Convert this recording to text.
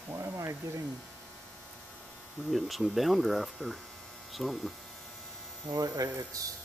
Why am I getting... I'm getting some downdraft or something. Oh, it's...